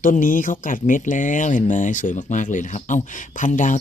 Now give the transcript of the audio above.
ต้นนี้เขากัดเม็ดแล้วเห็นไหมสวยมากๆเลยนะครับ เอ้าพันดาว